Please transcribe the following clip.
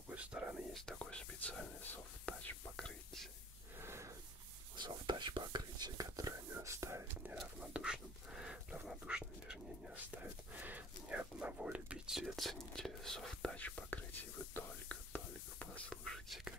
Другой стороны есть такое специальное soft-touch покрытие. Soft-touch покрытие, которое не оставит неравнодушным, равнодушным, вернее, не оставит ни одного любителя, ценителя soft-touch покрытия. Вы только-только послушайте, как